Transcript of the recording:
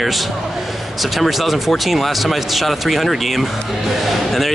September 2014, last time I shot a 300 game. And there